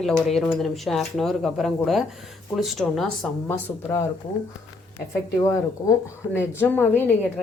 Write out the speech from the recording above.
இல்லை ஒரு 20 நிமிஷம், ஹாஃப் அன் ஹவருக்கு அப்புறம் கூட குளிச்சிட்டோன்னா செம்ம சூப்பராக இருக்கும், எஃபெக்டிவாக இருக்கும். நிஜமாகவே நீங்கள்.